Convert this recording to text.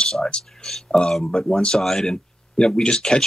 sides, but one side, and we just catch.